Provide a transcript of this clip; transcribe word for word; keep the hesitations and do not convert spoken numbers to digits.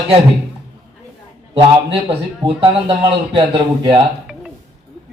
ક્યાંથી? તો આમને પછી પોતાના નવ્વાણું રૂપિયા અંદર મૂક્યા.